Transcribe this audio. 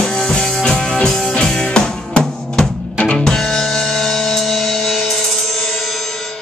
(no speech)